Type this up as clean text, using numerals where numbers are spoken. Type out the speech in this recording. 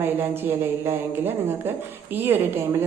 മൈലാഞ്ചി ഇല ഇല്ല എങ്കിൽ നിങ്ങൾക്ക് ഈ ഒരു ടൈമിൽ